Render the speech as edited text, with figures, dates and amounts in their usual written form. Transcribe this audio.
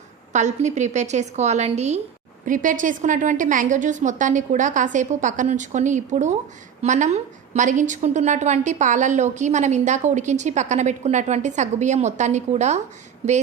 పల్ప్ని prepare చేసుకోవాలండి. Prepare చేసుకున్నటువంటి mango juice మొత్తాన్ని కూడా కాసేపు పక్కన ఉంచుకొని ఇప్పుడు మనం మరిగించుకుంటున్నటువంటి పాలల్లోకి మనం ఇందాక ఉడికించి పక్కన పెట్టుకున్నటువంటి సగ్గుబియ్యం మొత్తాన్ని కూడా.